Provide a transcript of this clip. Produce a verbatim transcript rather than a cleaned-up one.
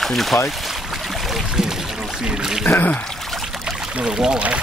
Any pike? I don't see any. I don't see any either. Another walleye.